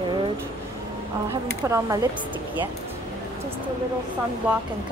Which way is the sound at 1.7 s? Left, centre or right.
Centre.